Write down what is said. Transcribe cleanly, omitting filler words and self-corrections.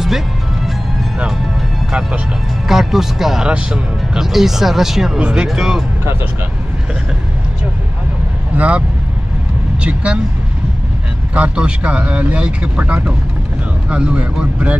Uzbek? No, kartoshka. Kartoshka. Russian kartoshka. It's a Russian. Uzbek to kartoshka. Now chicken, kartoshka, like potato, आलू है और bread.